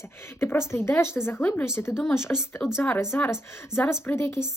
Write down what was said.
Ти просто йдеш, ти заглиблюєшся, ти думаєш, ось от зараз, зараз, зараз прийде якесь.